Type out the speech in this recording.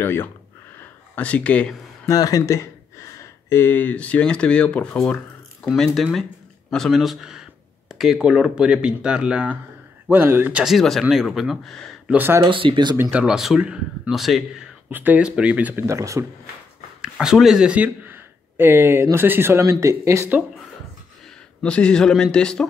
Creo yo. Así que nada, gente. Si ven este video, por favor, coméntenme más o menos qué color podría pintarla. Bueno, el chasis va a ser negro, pues, ¿no? Los aros sí pienso pintarlo azul. No sé ustedes, pero yo pienso pintarlo azul. Azul es decir, no sé si solamente esto. No sé si solamente esto.